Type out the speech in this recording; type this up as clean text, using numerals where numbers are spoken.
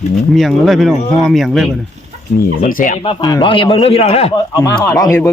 เมี่ยงเลยพี่น้อง ห่อเมี่ยงเลยบัดนี้ นี่มันแซ่บ ลองเฮ็ดเบิ่งเด้อพี่น้องเด้อ เอามาฮอด ลองเฮ็ดเบิ่ง